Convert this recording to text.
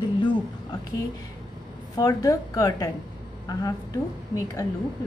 The loop, okay, for the curtain I have to make a loop.